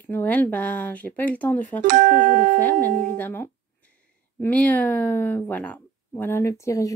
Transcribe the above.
Noël, bah, j'ai pas eu le temps de faire tout ce que je voulais faire, bien évidemment. Mais voilà, voilà le petit résultat.